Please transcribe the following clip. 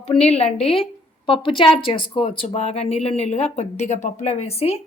పప్పు నీళ్ళు అండి, పప్పు చారు చేసుకోవచ్చు బాగా నీళ్ళు నీళ్ళుగా కొద్దిగా పప్పులో వేసి.